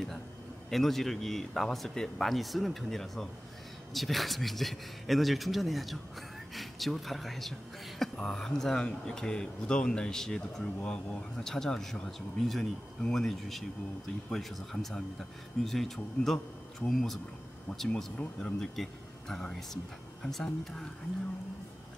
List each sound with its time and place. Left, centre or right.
0.7 s speech: centre
8.2 s speech: centre
18.1 s speech: centre